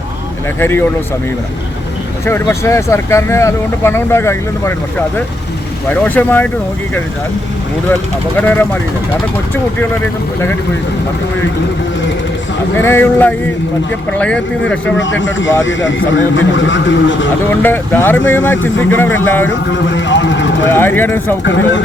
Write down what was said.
ലഹരിയോടുള്ള സമീപനം. പക്ഷേ ഒരു പക്ഷേ സർക്കാരിന് അതുകൊണ്ട് പണം ഉണ്ടാക്കാം, ഇല്ലെന്ന് പറയുന്നു. പക്ഷേ അത് പരോക്ഷമായിട്ട് നോക്കിക്കഴിഞ്ഞാൽ കൂടുതൽ അപകടകരമായ രീതിയിൽ, കാരണം കൊച്ചു കുട്ടികൾ വരെ ഇന്ന് ലഹരി ഉപയോഗിക്കുന്നു, മദ്യം ഉപയോഗിക്കുന്നു. അങ്ങനെയുള്ള ഈ മദ്യപ്രളയത്തിൽ നിന്ന് രക്ഷപ്പെടുത്തേണ്ട ഒരു ബാധ്യത സമൂഹത്തിനുണ്ട്. അതുകൊണ്ട് ധാർമ്മികമായി ചിന്തിക്കുന്നവരെല്ലാവരും ആര്യാടൻ ഷൗക്കത്തിന്.